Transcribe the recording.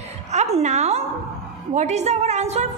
अब now what is our answer?